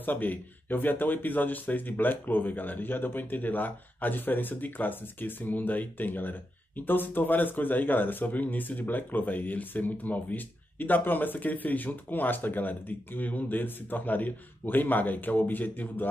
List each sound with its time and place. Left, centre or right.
0.0 s a man's voice: left